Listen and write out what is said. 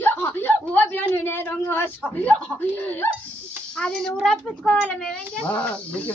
ఓ నేనే. అది నువ్వు రప్పించుకోవాలి, మేమేం చేస్తాం? నీకు.